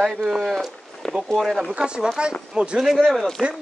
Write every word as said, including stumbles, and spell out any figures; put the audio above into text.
だいぶご高齢な、昔若い、もうじゅうねんぐらい前の全